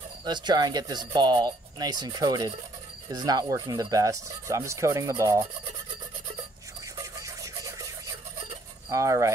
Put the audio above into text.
Let's try and get this ball nice and coated. This is not working the best, so I'm just coating the ball. All right,